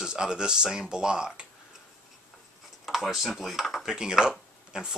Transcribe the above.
Out of this same block by simply picking it up and